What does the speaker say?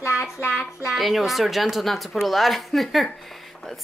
Daniel was so gentle not to put a lot in there. Let's